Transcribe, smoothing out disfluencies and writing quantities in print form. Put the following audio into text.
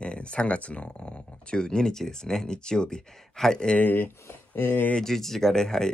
3月の12日ですね、日曜日。はい、11時から礼拝。